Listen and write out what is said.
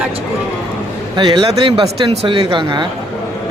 கோரிக்கை. எல்லாத்துலேயும் bus stand சொல்லியிருக்காங்க.